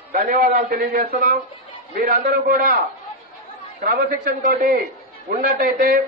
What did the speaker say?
ధన్యవాదాలు తెలియజేస్తున్నాం. మీరందరూ కూడా క్రమశిక్షణతోటి ఉన్నట్టయితే.